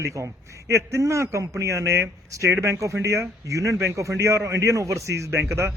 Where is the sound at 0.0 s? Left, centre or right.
Right.